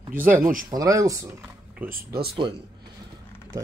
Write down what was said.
Дизайн очень понравился, то есть достойный.